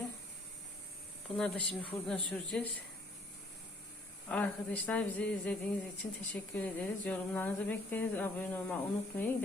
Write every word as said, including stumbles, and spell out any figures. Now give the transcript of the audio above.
Bunları da şimdi fırına süreceğiz. Arkadaşlar, bizi izlediğiniz için teşekkür ederiz. Yorumlarınızı bekleriz. Abone olmayı unutmayın.